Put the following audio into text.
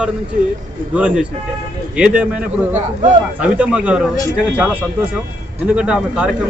నుంచి దూరం చేసినట్టే. ఏదేమైనా ఇప్పుడు సవితమ్మ గారు నిజంగా చాలా సంతోషం. ఎందుకంటే ఆమె కార్యక్రమం.